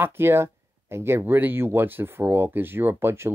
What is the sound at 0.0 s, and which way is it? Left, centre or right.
Speech, right.